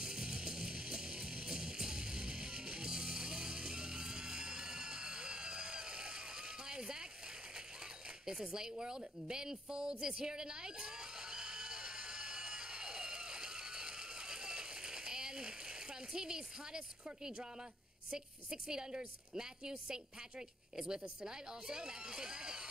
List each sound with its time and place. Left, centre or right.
0.0 s music: centre
8.3 s a sound: centre
18.1 s a woman's voice: centre